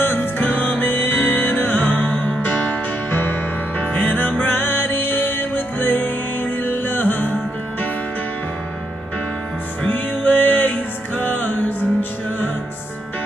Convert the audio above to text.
Sun's coming up, and I'm riding with Lady Luck. Freeways, cars, and trucks.